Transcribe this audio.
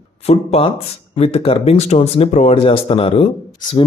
Foot paths with kerbing stones ని provide చేస్తున్నారు.